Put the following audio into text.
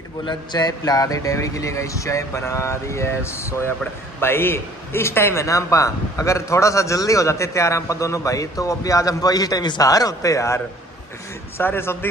बोला चाय पिला दे डेविड के लिए, गाइस चाय बना दी है, सोया पड़ा भाई। इस टाइम है ना हमपा अगर थोड़ा सा जल्दी हो जाते तैयार हमपा दोनों भाई, तो अभी आज हम इस टाइम हिसार होते यार, सारे सब्जी।